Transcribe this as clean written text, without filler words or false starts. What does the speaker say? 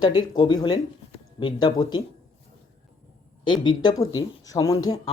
কবিতাটির কবি হলেন বিদ্যাপতি। এই বিদ্যাপতি সম্বন্ধে।